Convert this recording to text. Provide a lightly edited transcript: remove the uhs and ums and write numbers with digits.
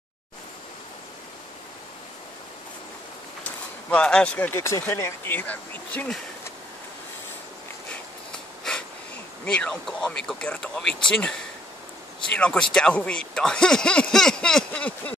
Mä äsken keksin helvetin hyvän vitsin. Milloin koomikko kertoo vitsin? Silloin kun sitä huvittaa.